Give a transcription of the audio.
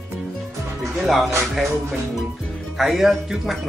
Thì cái lò này theo mình thấy á, trước mắt.